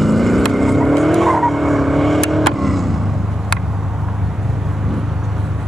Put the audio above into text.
(no speech)